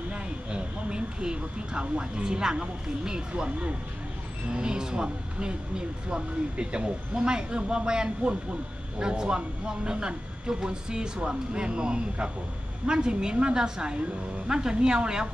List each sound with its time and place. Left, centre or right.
0.1 s speech: right